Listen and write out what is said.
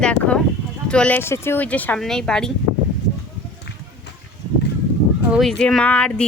দেখো চলে এসেছি, ওই যে সামনেই বাড়ি, ওই যে মা আর।